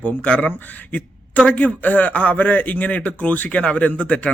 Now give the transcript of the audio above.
പോകും. കാരണം ഇത്രയ്ക്ക് അവരെ ഇങ്ങനെ ഇട്ട് ക്രൂശിക്കാൻ അവരെന്ത് തെറ്റാണ്.